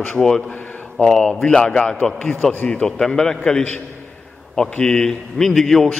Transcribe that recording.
Volt a világ által kitaszított emberekkel is, aki mindig jó.